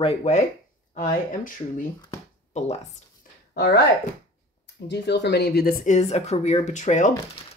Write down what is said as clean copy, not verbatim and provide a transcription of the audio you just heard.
Right way. I am truly blessed. All right. I do feel for many of you, this is a career betrayal.